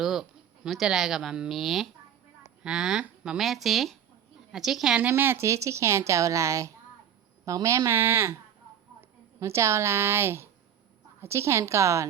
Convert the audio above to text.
ลูกหนูจะอะไรกับมัมมี่ ฮะบอกแม่สิ อา shake hand ให้แม่สิ shake hand จะเอาอะไร บอกแม่มา หนูจะเอาอะไร เอา shake hand ก่อน